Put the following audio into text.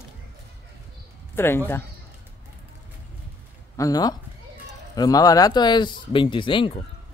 30. Ah, no. Lo más barato es 25.